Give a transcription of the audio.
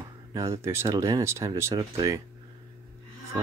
Now that they're settled in, it's time to set up the